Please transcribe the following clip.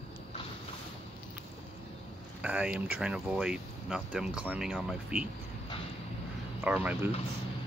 I am trying to avoid not them climbing on my feet or my boots.